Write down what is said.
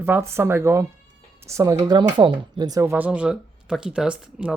Wat samego gramofonu. Więc ja uważam, że taki test na